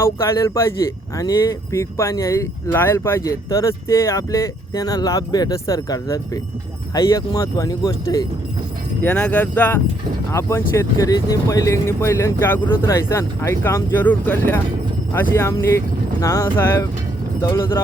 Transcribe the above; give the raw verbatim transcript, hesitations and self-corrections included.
नाव काढायला पाहिजे आणि पीक पाणी लायला पाहिजे, तरच ते आपले त्यांना लाभ भेटत सरकारतर्फे. हा एक महत्त्वाची गोष्ट आहे. त्यानाकरता आपण शेतकरीनी पहिले पहिले जागृत राहायसन, हाई काम जरूर करल्या अशी आमनी नानासाहेब दौलतराव.